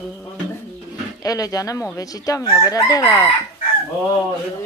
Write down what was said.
Em là cho nó một về chỉ cho mình ở bên đây là.